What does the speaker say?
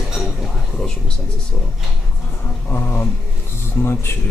В хорошому сенсі слова. Значить,